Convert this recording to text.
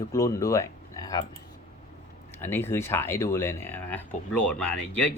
ทุกรุ่นด้วยนะครับ อันนี้คือฉายดูเลยเนี่ยนะผมโหลดมาเนี่ยเยอะ